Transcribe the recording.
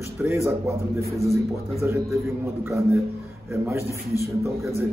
Três a quatro defesas importantes, a gente teve uma do Carné, é mais difícil. Então, quer dizer,